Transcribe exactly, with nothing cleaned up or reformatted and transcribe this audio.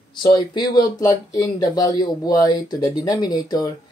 So if we will plug in the value of y to the denominator,